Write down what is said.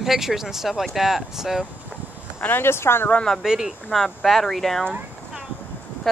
Pictures and stuff like that. So, and I'm just trying to run my battery down.